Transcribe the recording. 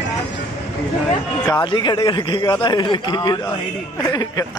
काली खड़े रखेगा ना, रखेगा।